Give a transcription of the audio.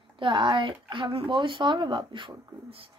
that I haven't really thought about before, grooves.